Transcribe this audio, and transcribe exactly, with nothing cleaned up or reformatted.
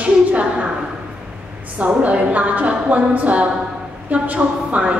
穿着鞋，手裏拿着棍杖，急速快。